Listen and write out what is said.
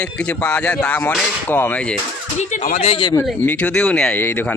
কিছু পাওয়া যায়, দাম অনেক কম। এই যে আমাদের এই যে মিঠু দিও নেয় এই দোকান।